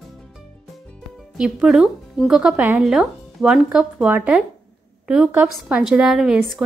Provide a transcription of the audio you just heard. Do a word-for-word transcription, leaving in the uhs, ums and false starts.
ఇప్పుడు ఇంకొక ప్యాన్లో one cup water, two cups పంచదార వేసుకుని.